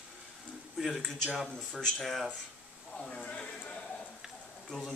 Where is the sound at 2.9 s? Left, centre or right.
Centre.